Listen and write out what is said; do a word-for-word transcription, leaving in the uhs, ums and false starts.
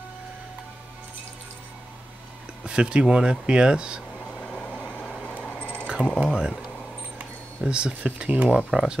fifty-one F P S? Come on. This is a fifteen watt processor.